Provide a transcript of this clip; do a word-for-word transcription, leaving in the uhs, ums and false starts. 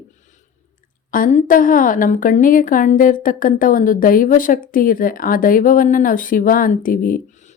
ಅಂತಹ ನಮ್ಮ ಕಣ್ಣಿಗೆ ಕಾಣದೇ ಇರತಕ್ಕಂಥ ಒಂದು ದೈವ ಶಕ್ತಿ ಇದೆ. ಆ ದೈವವನ್ನು ನಾವು ಶಿವ ಅಂತೀವಿ.